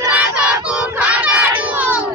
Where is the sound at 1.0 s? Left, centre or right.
Centre.